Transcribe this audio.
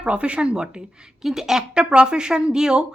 Profession বটে, কিন্তু একটা প্রফেশন দিয়েও।